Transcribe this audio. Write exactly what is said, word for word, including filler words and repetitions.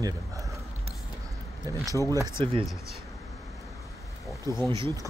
Nie wiem. Nie wiem, czy w ogóle chcę wiedzieć. O, tu wąziutko.